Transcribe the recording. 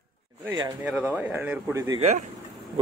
ಅಂದ್ರೆ ಎಳ್ನೀರು ಅದಾವ, ಎಳ್ನೀರು ಕುಡಿದೀಗ.